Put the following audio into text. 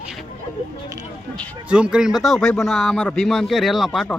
Zoom કરીને બતાવો ભાઈ બનો, આ અમારા ભીમા એમ કે રેલનો પાટો.